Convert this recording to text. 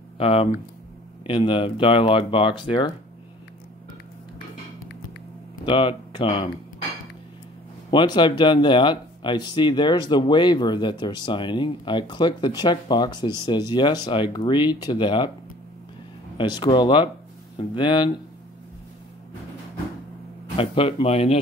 In the dialog box there. .com. Once I've done that, I see there's the waiver that they're signing. I click the checkbox that says, yes, I agree to that. I scroll up, and then I put my initials.